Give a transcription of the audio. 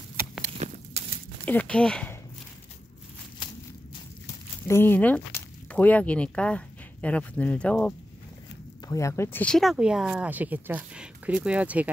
이렇게 냉이는 보약이니까 여러분들도 보약을 드시라고요. 아시겠죠? 그리고요, 제가.